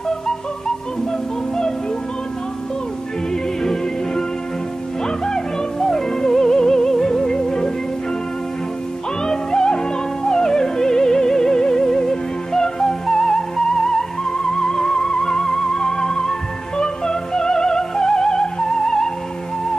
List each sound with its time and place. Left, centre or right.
3.6 s music: centre
9.2 s music: centre